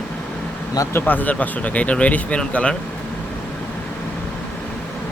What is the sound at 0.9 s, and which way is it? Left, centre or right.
Speech, left.